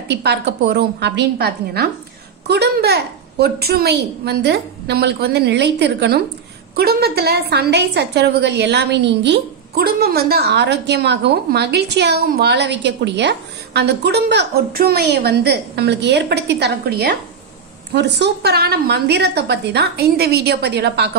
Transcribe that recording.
பத்தி பார்க்க போறோம் அப்படின்னு பாத்தீங்கன்னா, குடும்ப ஒற்றுமை வந்து நம்மளுக்கு வந்து நிலைத்து இருக்கணும். குடும்பத்துல சண்டை சச்சரவுகள் எல்லாமே நீங்கி குடும்பம் வந்து ஆரோக்கியமாகவும் மகிழ்ச்சியாகவும் வாழ வைக்கக்கூடிய அந்த குடும்ப ஒற்றுமையை வந்து நம்மளுக்கு ஏற்படுத்தி தரக்கூடிய ஒரு சூப்பரான மந்திரத்தை பத்தி தான் இந்த வீடியோ பதிவுல பார்க்க.